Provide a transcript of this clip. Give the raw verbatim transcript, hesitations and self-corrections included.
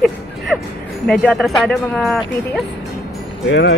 Medyo atrasado mga T T S. Ayan na.